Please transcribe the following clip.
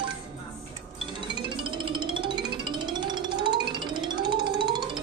(no speech)